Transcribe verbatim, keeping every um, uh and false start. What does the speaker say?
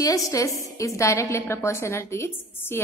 Shear stress is directly proportional to its shear.